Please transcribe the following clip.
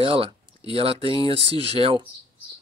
Ela, e ela tem esse gel.